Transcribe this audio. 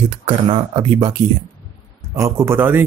करना अभी बाकी है। आपको बता दें।